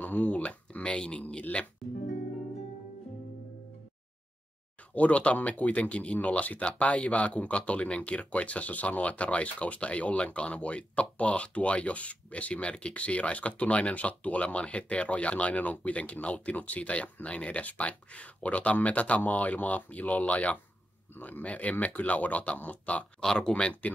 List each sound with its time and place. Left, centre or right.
0.0 s speech: left
4.9 s speech: left
23.2 s speech: centre
23.8 s speech: left